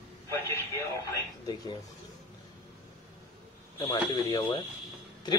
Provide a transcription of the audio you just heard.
Purchase किया offline. देखिए MRP भी दिया हुआ है।